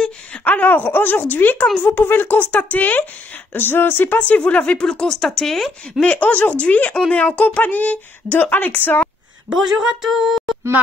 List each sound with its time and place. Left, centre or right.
0.4 s speech: left; by 5.7 s centre
5.9 s speech: left
10.0 s a sound: centre